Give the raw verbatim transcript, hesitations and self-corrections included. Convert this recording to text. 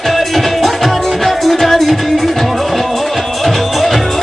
او تاری دے پجاری جی۔